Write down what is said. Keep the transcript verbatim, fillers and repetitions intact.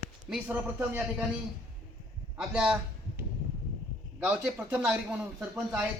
मी सर्वप्रथम या ठिकाणी आपल्या गावचे प्रथम नागरिक म्हणून सरपंच आहेत.